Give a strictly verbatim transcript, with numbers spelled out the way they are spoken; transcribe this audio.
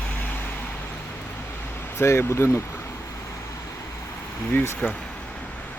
Це є будинок Львівська.